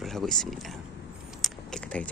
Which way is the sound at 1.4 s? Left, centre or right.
Centre.